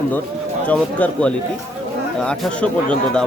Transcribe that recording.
সুন্দর চমৎকার কোয়ালিটি, 2800 পর্যন্ত দাম।